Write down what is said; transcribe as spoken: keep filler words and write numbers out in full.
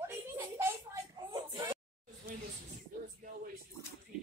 What do you mean it tastes like poop? There is no way she's.